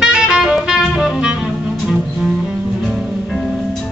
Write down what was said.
(no speech)